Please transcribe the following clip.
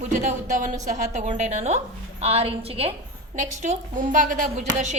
ಭುಜದ ಉದ್ದವನ್ನು ಸಹ ತಗೊಂಡೆ ನಾನು 6 ಇಂಚಿಗೆ. ನೆಕ್ಸ್ಟು ಮುಂಭಾಗದ ಭುಜದ.